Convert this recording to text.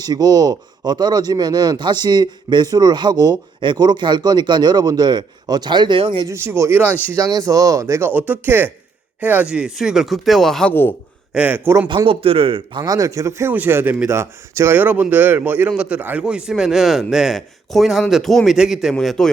시고 떨어지면은 다시 매수를 하고 그렇게 할 거니까 여러분들 잘 대응해 주시고 이러한 시장에서 내가 어떻게 해야지 수익을 극대화하고 그런 방법들을 방안을 계속 세우셔야 됩니다. 제가 여러분들 뭐 이런 것들을 알고 있으면은 네, 코인 하는데 도움이 되기 때문에 또.